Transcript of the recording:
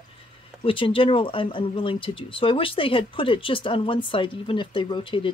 which in general I'm unwilling to do. So I wish they had put it just on one side, even if they rotated